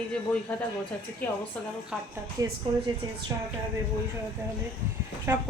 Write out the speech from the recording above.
এই যে বই খাতা গোছাচ্ছে, কি অবস্থা দেখো, খাটটা চেস করেছে, চেস সরাতে হবে, বই সরাতে হবে, সব।